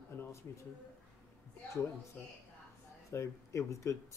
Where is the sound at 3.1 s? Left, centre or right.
Left.